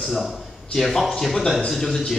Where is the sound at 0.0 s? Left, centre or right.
Centre.